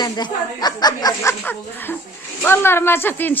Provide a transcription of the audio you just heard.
Ben de. Kollarım açık deyin.